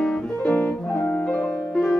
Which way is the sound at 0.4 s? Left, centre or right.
Left.